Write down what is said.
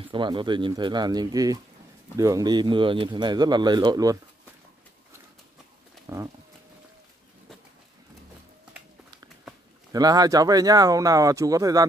Các bạn có thể nhìn thấy là những cái đường đi mưa như thế này rất là lầy lội luôn. Đó. Thế là hai cháu về nhá, hôm nào chú có thời gian.